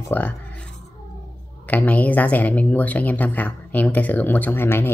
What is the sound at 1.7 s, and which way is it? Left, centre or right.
Speech, left.